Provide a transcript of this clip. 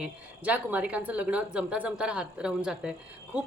ज्या कुमारिकांचं लग्न जमता जमता राहून जात आहे, खूप.